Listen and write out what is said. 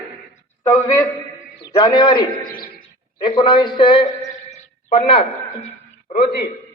26 जानेवारी 1950 रोजी.